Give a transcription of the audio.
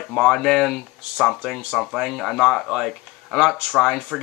Modman something something. I'm not trying to forget.